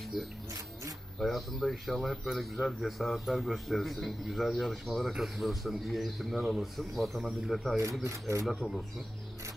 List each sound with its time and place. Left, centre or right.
0.1 s a man's voice: centre
8.0 s speech: right
8.5 s a man's voice: centre